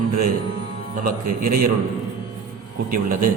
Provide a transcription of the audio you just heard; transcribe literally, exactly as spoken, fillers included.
இன்று நமக்கு இறையருள் கூட்டியுள்ளது.